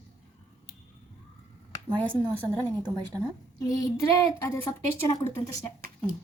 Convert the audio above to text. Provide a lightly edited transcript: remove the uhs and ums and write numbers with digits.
Mayonnaise ಅಂದ್ರೆ ನಿನಗೆ ತುಂಬ ಇಷ್ಟನಾ? ಇದ್ರೆ ಅದು ಸ್ವಲ್ಪ ಟೇಸ್ಟ್ ಚೆನ್ನಾಗಿ ಕೊಡುತ್ತಂತ ಅಷ್ಟೇ. ಹ್ಞೂ.